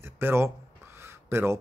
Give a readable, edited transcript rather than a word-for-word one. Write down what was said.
Però.